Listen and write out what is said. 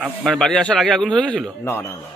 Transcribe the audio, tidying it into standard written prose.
মানে বাড়ি আসার আগে আগুন ধরে গেছিল? না না না।